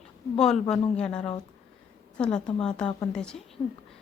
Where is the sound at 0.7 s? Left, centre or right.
Centre.